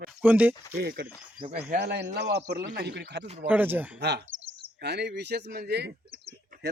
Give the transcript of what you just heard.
कोणते? हे इकडे. हे बघा, ह्या लाईनला वापरलं नाही. इकडे खातच. कडाच्या. हा, आणि विशेष म्हणजे.